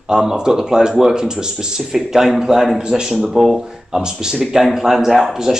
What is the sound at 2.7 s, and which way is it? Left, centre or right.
Speech, centre.